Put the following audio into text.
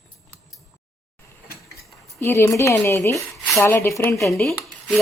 ఈ రెమెడీ అనేది చాలా డిఫరెంట్ అండి. ఇది.